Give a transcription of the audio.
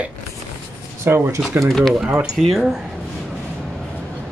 So we're just going to go out here.